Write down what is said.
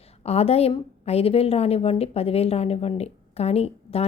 ఆదాయం 5,000 రానివ్వండి, 10,000 రానివ్వండి, కానీ.